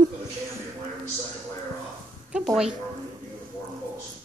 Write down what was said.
of the cambium layer, the second layer off, Good boy. More of a uniform post.